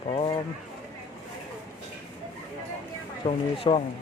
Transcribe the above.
ผม ช่วงนี้ช่วง